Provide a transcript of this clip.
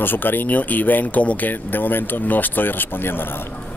Su cariño y ven como que de momento no estoy respondiendo nada.